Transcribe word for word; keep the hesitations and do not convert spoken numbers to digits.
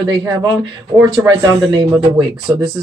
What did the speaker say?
They have on, or to write down the name of the wig. So this is